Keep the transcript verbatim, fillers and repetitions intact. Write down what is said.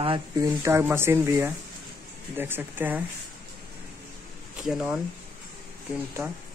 Printer machine भी है, देख सकते हैं, कैनन प्रिंटर।